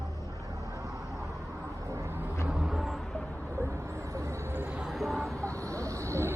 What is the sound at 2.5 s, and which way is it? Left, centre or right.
Vehicle, centre.